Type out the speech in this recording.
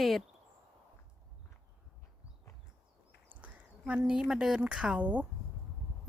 ต วันนี้มาเดินเขา